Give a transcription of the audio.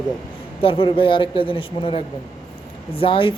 যায়। তারপরে ভাই আরেকটা জিনিস মনে রাখবেন, জাইফ।